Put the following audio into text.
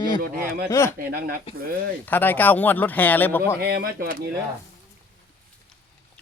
เดี๋ยวรถแห่มาจัดให้หนักๆเลย ถ้าได้เก้างวดรถแห่เลยบอกพ่อ รถแห่มาจอดนี่เลย